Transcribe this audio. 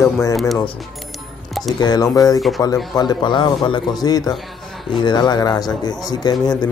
Meloso. Así que el hombre dedicó un par de palabras, par de cositas y le da la gracia. Así que, mi gente,